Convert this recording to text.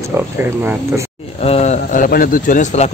Oke, matur. Harapan dan tujuannya setelah.